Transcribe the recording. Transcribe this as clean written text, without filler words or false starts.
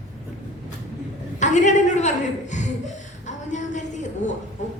അങ്ങനെയാണ് എന്നോട് പറഞ്ഞത്. അപ്പൊ ഞാൻ കരുതി, ഓ, അപ്പൊ.